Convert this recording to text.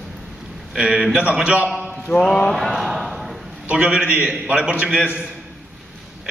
皆さんこんにちは。東京ヴェルディバレーボールチームです。